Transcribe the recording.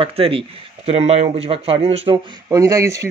Bakterii, które mają być w akwarium. Zresztą on i tak jest